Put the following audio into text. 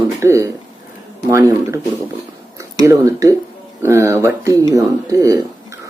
வந்துட்டு மானியம் வந்துட்டு கொடுக்கப்படும். இதில் வந்துட்டு வட்டி வீதம் வந்துட்டு